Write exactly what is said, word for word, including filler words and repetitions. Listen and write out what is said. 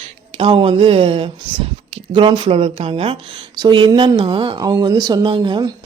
அவங்க வந்து கிரவுண்ட் ஃப்ளோரில் இருக்காங்க. ஸோ என்னென்னா, அவங்க வந்து சொன்னாங்க.